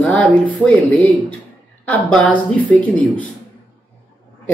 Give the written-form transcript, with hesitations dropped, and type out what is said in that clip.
Ele foi eleito à base de fake news.